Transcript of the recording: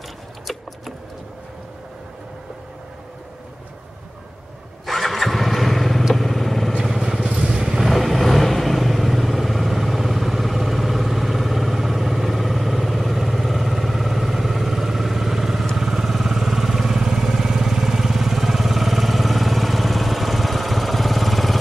(no speech)